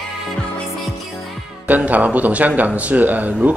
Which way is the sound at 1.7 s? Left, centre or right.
Right.